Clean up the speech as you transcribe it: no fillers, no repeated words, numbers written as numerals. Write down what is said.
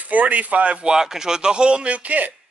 45 watt controller, the whole new kit.